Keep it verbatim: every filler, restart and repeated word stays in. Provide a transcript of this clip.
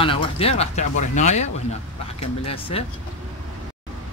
أنا وحده راح تعبر هنايا وهنا، راح أكملها هسه.